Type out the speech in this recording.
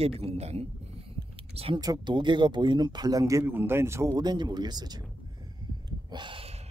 군단, 삼척 도계가 보이는 팔량계비 군단인데 저거 어딘지 모르겠어 지금. 와.